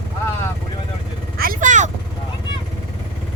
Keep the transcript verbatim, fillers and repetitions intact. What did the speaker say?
ആ, പുളി വന്ന വിളിച്ചു. അൽഫാം.